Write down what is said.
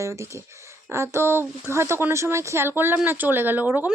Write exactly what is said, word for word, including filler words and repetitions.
ওদিকে। তো হয়তো কোনো সময় খেয়াল করলাম না, চলে গেলো ওরকম।